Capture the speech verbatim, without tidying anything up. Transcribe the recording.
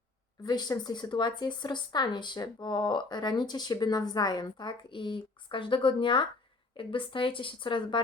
Wyjściem z tej sytuacji jest rozstanie się, bo ranicie siebie nawzajem, tak? I z każdego dnia jakby stajecie się coraz bardziej.